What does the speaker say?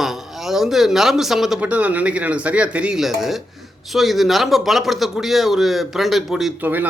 அதை வந்து நரம்பு சம்மந்தப்பட்டு நான் நினைக்கிறேன், எனக்கு சரியாக தெரியல அது. ஸோ இது நரம்பை பலப்படுத்தக்கூடிய ஒரு பிரண்டை பொடி துவையல்.